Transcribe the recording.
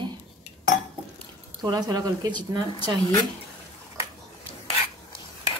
थोड़ा थोड़ा करके जितना चाहिए।